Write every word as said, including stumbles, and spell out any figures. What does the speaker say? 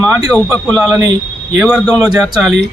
మాదిగ ఉపకులాలని ఏ వర్గంలో చేర్చాలి?